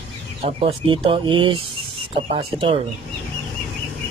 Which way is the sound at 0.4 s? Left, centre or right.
Right.